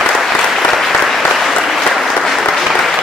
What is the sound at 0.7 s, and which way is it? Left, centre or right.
Applause, centre.